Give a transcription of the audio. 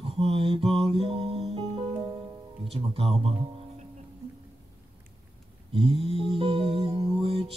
怀抱里，有这么高吗？因为。